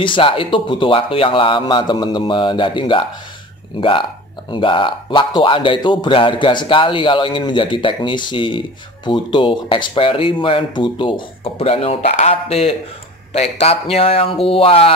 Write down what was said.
Bisa itu butuh waktu yang lama, teman-teman. Jadi nggak waktu Anda itu berharga sekali kalau ingin menjadi teknisi. Butuh eksperimen, butuh keberanian otak-atik, tekadnya yang kuat.